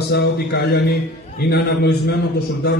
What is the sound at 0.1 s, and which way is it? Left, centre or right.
A man's voice, left.